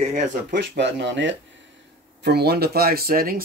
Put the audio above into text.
It has a push button on it from 1 to 5 settings.